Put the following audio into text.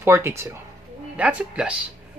42. That's it, class.